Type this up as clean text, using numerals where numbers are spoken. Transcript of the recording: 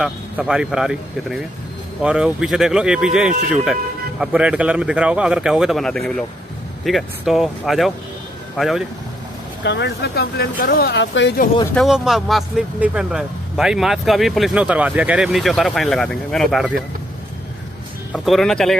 Safari Ferrari जितनी भी है। और वो पीछे देख लो APJ institute है, आपको रेड कलर में दिख रहा होगा, अगर कहोगे तो बना देंगे लोग, ठीक है। तो आ जाओ, आ जाओ जी। कमेंट्स में कंप्लेन करो, आपका ये जो होस्ट है वो मास्क नहीं पहन रहा है। भाई मास्क का भी पुलिस ने उतरवा दिया, कह रहे अब नीचे उतारो फाइन लगा देंगे, मैंने उतार दिया। अब कोरोना चलेगा।